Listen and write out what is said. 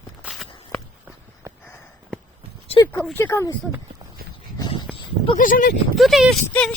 Szybko, uciekamy stąd. Pokażemy, tutaj już ten.